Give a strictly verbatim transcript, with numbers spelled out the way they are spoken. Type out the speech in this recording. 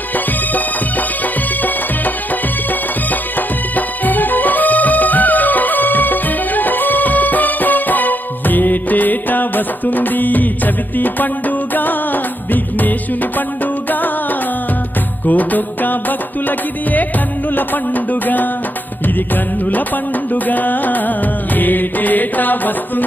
ఏటేటా వస్తుంది ఈ చవితి పండుగ, విఘ్నేశుని పండుగ. కోటొక్క భక్తులకిది ఏ కన్నుల పండుగ, ఇది కన్నుల పండుగ. ఏటేటా వస్తుంది.